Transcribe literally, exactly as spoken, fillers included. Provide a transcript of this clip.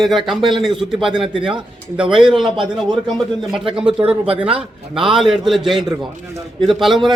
இருக்கிற கம்பெனியில் நீங்கள் சுற்றி பார்த்தீங்கன்னா தெரியும். இந்த ஒயரெல்லாம் பார்த்தீங்கன்னா ஒரு கம்பத்து இந்த மற்ற கம்பு தொடர்பு பார்த்தீங்கன்னா நாலு இடத்துல ஜாயிண்ட் இருக்கும். இது பலமுறை.